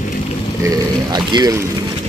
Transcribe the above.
Aquí del